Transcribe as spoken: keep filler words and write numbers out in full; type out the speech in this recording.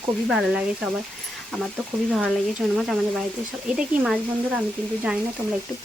খুবই ভালো লাগে সবার, আমার তো খুবই ভালো লাগে চুনো মাছ। আমাদের বাড়িতে সব, এটা কি মাছ বন্ধুরা আমি কিন্তু জানি না, তোমরা একটু।